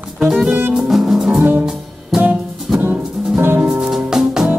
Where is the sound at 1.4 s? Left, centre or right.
Right.